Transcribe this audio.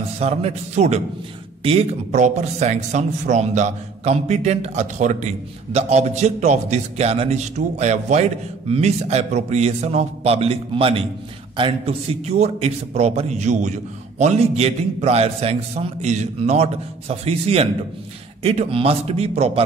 Concerned should take proper sanction from the competent authority. The object of this canon is to avoid misappropriation of public money and to secure its proper use. Only getting prior sanction is not sufficient. It must be proper.